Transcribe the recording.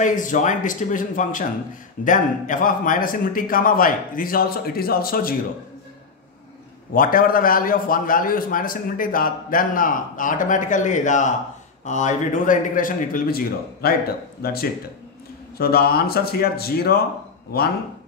Is joint distribution function, then f of minus infinity comma y, it is also 0. Whatever the value of one value is minus infinity, then automatically the if you do the integration, it will be 0, right? That's it. So the answers here 0, 1.